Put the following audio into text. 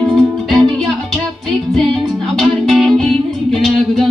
Baby, you're a perfect 10. I wanna get in. Can I go down?